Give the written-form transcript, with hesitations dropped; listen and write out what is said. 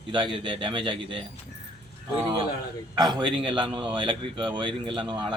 ಇದಾಗಿದೆ, ಡ್ಯಾಮೇಜ್ ಆಗಿದೆ. ವೈರಿಂಗ್ ಎಲ್ಲಾನು, ಎಲೆಕ್ಟ್ರಿಕ್ ವೈರಿಂಗ್ ಎಲ್ಲಾನು.